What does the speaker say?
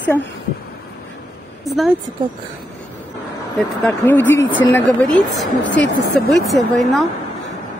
Знаете, как это так неудивительно говорить, но все эти события, война.